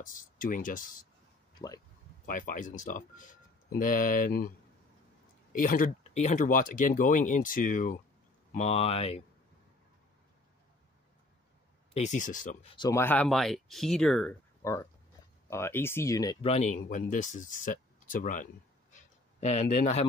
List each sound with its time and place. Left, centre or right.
0.0 s speech: left
2.2 s speech: left
5.5 s speech: left
11.9 s speech: left
12.7 s speech: centre
14.6 s speech: centre; by 20.1 s left